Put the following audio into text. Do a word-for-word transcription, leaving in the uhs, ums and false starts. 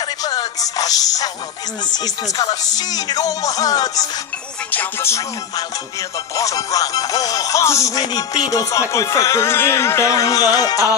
Birds. A saffron is the season's color seen in all the herds. Moving down the rank and file to near the bottom rung. More Many beetles crackle, freckling in dung.